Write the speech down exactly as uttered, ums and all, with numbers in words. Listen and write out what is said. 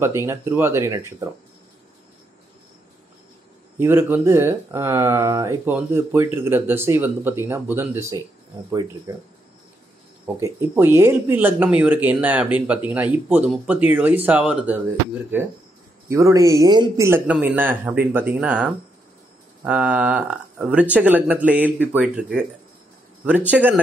பார்த்தீங்கன்னா திருவாதிரை நட்சத்திரம். இவருக்கு வந்து இப்போ வந்து போயிட்டுருக்கிற திசை வந்து பார்த்திங்கன்னா புதன் திசை போயிட்டுருக்கு. ஓகே, இப்போ ஏஎல்பி லக்னம் இவருக்கு என்ன அப்படின்னு பார்த்தீங்கன்னா இப்போது முப்பத்தி ஏழு வயசு ஆகிறது இவருக்கு. இவருடைய ஏஎல்பி லக்னம் என்ன அப்படின்னு பார்த்தீங்கன்னா விருச்சக லக்னத்தில் ஏஎல்பி போயிட்டுருக்கு. விருச்சக.